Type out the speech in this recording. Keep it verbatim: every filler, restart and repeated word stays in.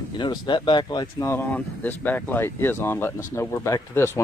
You notice that backlight's not on. This backlight is on, letting us know we're back to this one.